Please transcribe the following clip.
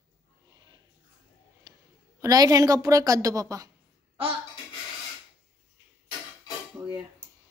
Right hand का पूरा काट दो पापा। हो गया।